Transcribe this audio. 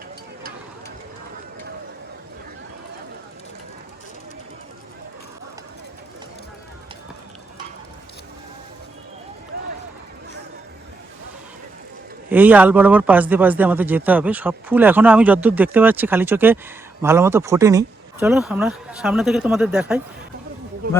এই আল বরাবর পাশ দিয়ে পাশ দিয়ে আমাদের যেতে হবে। সব ফুল এখনও আমি যতদূর দেখতে পাচ্ছি খালি চোখে ভালো মতো ফোটেনি। চলো আমরা সামনে থেকে তোমাদের দেখাই।